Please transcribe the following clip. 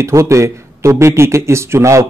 होते तो बेटी के इस चुनाव।